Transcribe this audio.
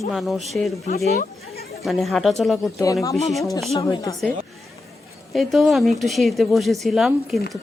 মানুষের ভিড়ে মানে হাঁটাচলা করতে অনেক বেশি সমস্যা হইতেছে। এই তো আমি একটু সিঁড়িতে বসেছিলাম, কিন্তু।